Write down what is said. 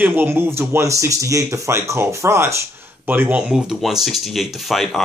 Will move to 168 to fight Carl Froch, but he won't move to 168 to fight